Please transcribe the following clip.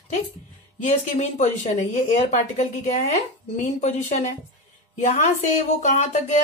ठीक, ये उसकी मीन पोजीशन है। ये एयर पार्टिकल की क्या है, मीन पोजीशन है। यहां से वो कहां तक गया?